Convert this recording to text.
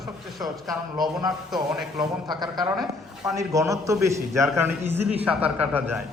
সবচেয়ে সহজ, কারণ লবণাক্ত, অনেক লবণ থাকার কারণে পানির ঘনত্ব বেশি, যার কারণে ইজিলি সাঁতার কাটা যায়।